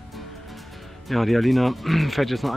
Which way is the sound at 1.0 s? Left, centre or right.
Centre.